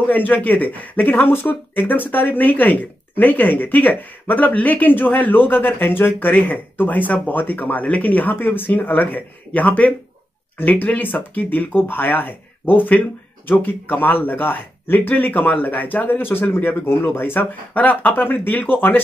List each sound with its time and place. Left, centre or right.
0.0 s speech: left